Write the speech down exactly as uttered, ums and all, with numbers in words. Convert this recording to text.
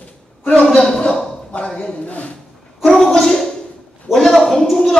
그래서 우리한테 뿌려. 말하기 예를 들면. 그러면 그것이 원래가 공중도로.